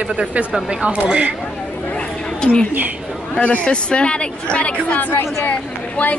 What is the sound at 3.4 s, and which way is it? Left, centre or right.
A woman's voice, left.